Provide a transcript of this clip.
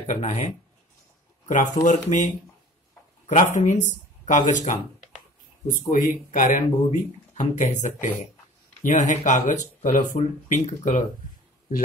करना है। Craft work में क्राफ्ट मीन्स कागज काम, उसको ही कार्यानुभव भी हम कह सकते हैं। यह है कागज, colourful pink colour.